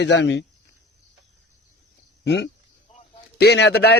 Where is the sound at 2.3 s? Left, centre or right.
Left.